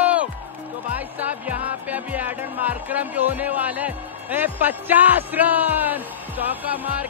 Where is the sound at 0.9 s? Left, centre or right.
Centre.